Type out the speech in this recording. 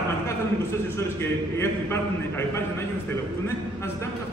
Πραγματικά θέλουν 24 ώρες και υπάρχει ανάγκη να στελεχωθούν, να ζητάμε.